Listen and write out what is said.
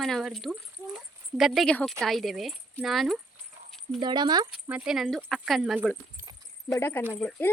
ಮನವರದ್ದು ಗದ್ದೆಗೆ ಹೋಗ್ತಾ ಇದ್ದೇವೆ. ನಾನು, ದೊಡ್ಡಮ್ಮ ಮತ್ತು ನಂದು ಅಕ್ಕನ ಮಗಳು, ದೊಡ್ಡಕ್ಕನ ಮಗಳು. ಇಲ್ಲ.